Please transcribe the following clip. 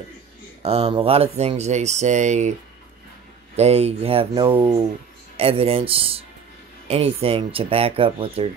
A lot of things they say, they have no evidence, anything to back up what they're